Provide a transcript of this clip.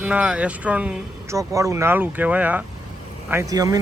ના એસ્ટ્રોન ચોકવાળું નાલું કહેવાય આ. અહીંથી અમીન.